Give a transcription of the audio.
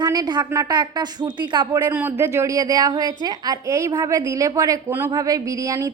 এখানে ঢাকনাটা একটা সুতি কাপড়ের মধ্যে জড়িয়ে দেওয়া হয়েছে। আর এইভাবে দিলে পরে কোনোভাবেই বিরিয়ানি।